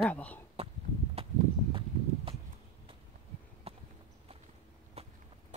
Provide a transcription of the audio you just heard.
Terrible.